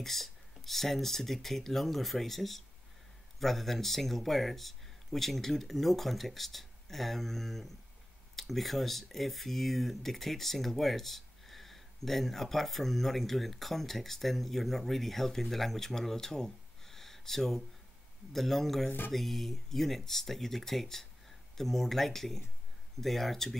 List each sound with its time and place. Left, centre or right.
0.0 s speech: centre
18.9 s music: left
19.1 s speech: centre